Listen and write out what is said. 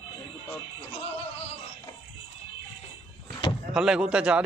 پھلے کوں اتے چا۔